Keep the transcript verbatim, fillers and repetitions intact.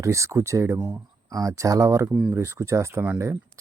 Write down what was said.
Risk చేయడము, చాలా వరకు మేము రిస్క్ చేస్తామండి.